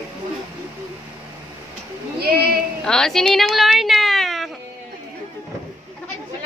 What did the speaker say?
Yay! Oh, si Ninang Lorna.